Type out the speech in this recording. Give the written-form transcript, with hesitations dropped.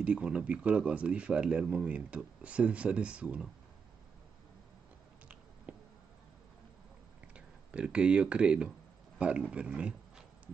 Dico una piccola cosa di farle al momento, senza nessuno. Perché io credo, parlo per me.